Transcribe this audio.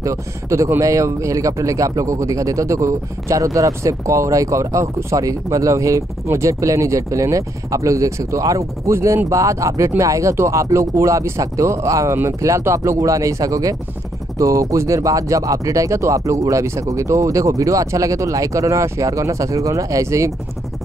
हो। तो देखो मैं ये हेलीकॉप्टर लेके आप लोगों को दिखा देता हूँ। देखो चारों तरफ से कोहरा ही कोहरा, सॉरी मतलब जेट प्लेन ही जेट प्लेन है, आप लोग देख सकते हो। और कुछ दिन बाद अपडेट में आएगा तो आप लोग उड़ा भी सकते हो। फिलहाल तो आप लोग उड़ा नहीं सकोगे, तो कुछ देर बाद जब अपडेट आएगा तो आप लोग उड़ा भी सकोगे। तो देखो वीडियो अच्छा लगे तो लाइक करना, शेयर करना, सब्सक्राइब करना। ऐसे ही।